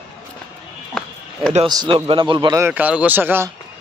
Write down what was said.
এটা হচ্ছিল বেনাপোল বর্ডারের কার্গো শাখা।